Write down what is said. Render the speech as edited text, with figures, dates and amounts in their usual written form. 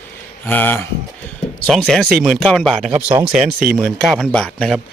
249,000 บาทนะครับ249,000 บาทนะครับ